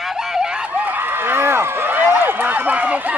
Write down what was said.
Yeah. Come on, come on, come on, come on.